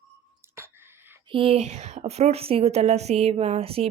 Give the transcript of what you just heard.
ಈ ಫ್ರೂಟ್ಸ್ ಸಿಗುತ್ತಲ್ಲ, ಸಿಹಿ.